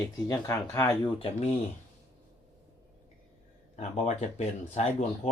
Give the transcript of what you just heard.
ที่ยังค้างคาอยู่จะมี บ่ว่าจะเป็นสายด่วนโค